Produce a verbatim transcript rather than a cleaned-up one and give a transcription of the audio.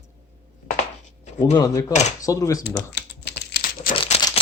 오면 안 될까? 서두르겠습니다.